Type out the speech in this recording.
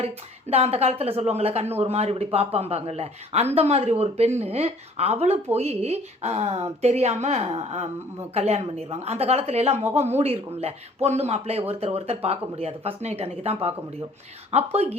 இந்த அந்த காலத்தில் சொல்லுவாங்கள்ல, கண்ணு ஒரு மாதிரி இப்படி பார்ப்பாம்பாங்கல்ல, அந்த மாதிரி ஒரு பெண்ணு அவளை போய் தெரியாமல் கல்யாணம் பண்ணிடுவாங்க. அந்த காலத்துல எல்லாம் முகம் மூடி இருக்கும்ல, பொண்ணு மாப்பிள்ளை ஒருத்தர் ஒருத்தர் பார்க்க முடியாது, ஃபர்ஸ்ட் நைட் அன்னைக்கு தான் பார்க்க முடியும். அப்போ.